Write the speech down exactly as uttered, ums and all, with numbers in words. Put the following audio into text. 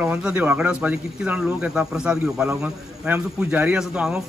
देवळा कडेन वचपाचें, कितके जाण लोक येता प्रसाद घेवपा लागून. मागीर आमचो पुजारी आसा तो हांगा.